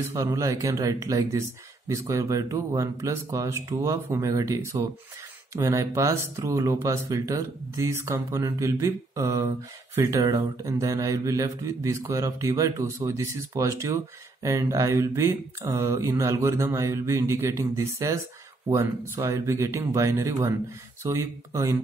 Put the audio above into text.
This formula I can write like this: b square by 2 1 plus cos 2 of omega t. So when I pass through low pass filter, this component will be filtered out, and then I will be left with b square of t by 2. So this is positive, and I will be in algorithm I will be indicating this as 1. So I will be getting binary 1. So if in